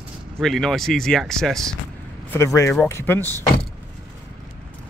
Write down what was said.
Really nice, easy access for the rear occupants.